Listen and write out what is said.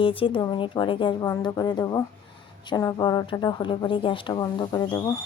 দিয়েছি, 2 মিনিট পরে গ্যাস বন্ধ করে দেবো। সোনার পরোটাটা হলে পরেই গ্যাসটা বন্ধ করে দেবো।